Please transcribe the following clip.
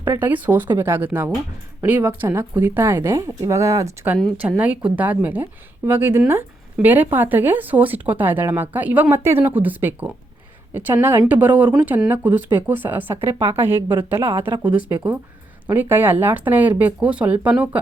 ಸಪ್ರೇಟಾಗಿ ಸೋಸ್ಕೋಬೇಕಾಗುತ್ತೆ ನಾವು. ನೋಡಿ, ಇವಾಗ ಚೆನ್ನಾಗಿ ಕುದೀತಾ ಇದೆ. ಇವಾಗ ಅದು ಚೆನ್ನಾಗಿ ಕುದ್ದಾದಮೇಲೆ ಇವಾಗ ಇದನ್ನು ಬೇರೆ ಪಾತ್ರೆಗೆ ಸೋಸಿಟ್ಕೋತಾ ಇದ್ದಾಳೆ ನಮ್ಮ ಅಕ್ಕ. ಇವಾಗ ಮತ್ತೆ ಇದನ್ನು ಕುದಿಸ್ಬೇಕು. ಚೆನ್ನಾಗಿ ಅಂಟು ಬರೋವರೆಗೂ ಚೆನ್ನಾಗಿ ಕುದಿಸ್ಬೇಕು. ಸಕ್ಕರೆ ಪಾಕ ಹೇಗೆ ಬರುತ್ತಲ್ಲ ಆ ಥರ ಕುದಿಸ್ಬೇಕು. ನೋಡಿ, ಕೈ ಅಲ್ಲಾಡ್ತಾನೆ ಇರಬೇಕು, ಸ್ವಲ್ಪನೂ.